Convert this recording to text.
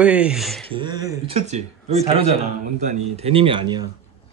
미쳤지? 여기 다르잖아. 원단이 데님이 아니야.